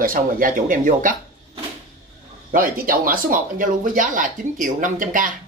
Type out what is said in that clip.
Rồi xong rồi gia chủ đem vô cất. Rồi chiếc chậu mã số 1 em giao lưu với giá là 9.500.000.